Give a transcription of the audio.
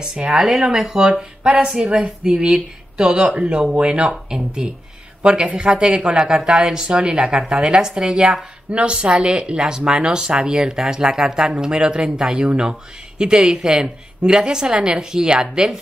Deséale lo mejor para así recibir todo lo bueno en ti. Porque fíjate que con la carta del sol y la carta de la estrella nos sale las manos abiertas, la carta número 31. Y te dicen, gracias a la energía del